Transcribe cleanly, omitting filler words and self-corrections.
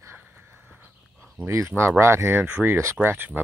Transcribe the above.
Leaves my right hand free to scratch my